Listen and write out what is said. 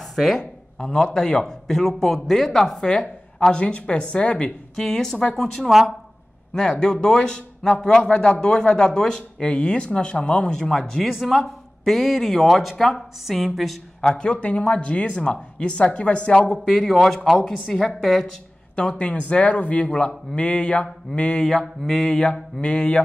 Fé, anota aí, ó, pelo poder da fé, a gente percebe que isso vai continuar, né? Deu 2, na próxima vai dar 2, vai dar 2. É isso que nós chamamos de uma dízima periódica simples. Aqui eu tenho uma dízima, isso aqui vai ser algo periódico, algo que se repete. Então, eu tenho 0,6666.